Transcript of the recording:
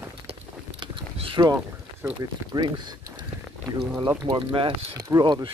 Strong, so it brings you a lot more mass, broader.